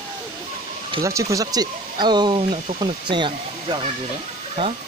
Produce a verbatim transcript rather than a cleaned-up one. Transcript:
Kosakchi kosakchi. Oh, na·tokko nikjenga. Ha?